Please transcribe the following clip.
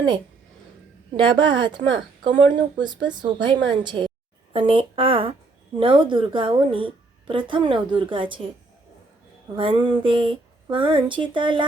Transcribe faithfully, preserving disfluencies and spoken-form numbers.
અને ડાબા હાથમાં કમળનું પુષ્પ શોભાયમાન છે. અને આ નવદુર્ગાઓની પ્રથમ નવદુર્ગા છે. વંદે વાંછિત.